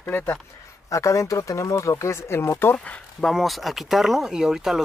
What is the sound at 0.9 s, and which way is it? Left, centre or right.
Speech, left.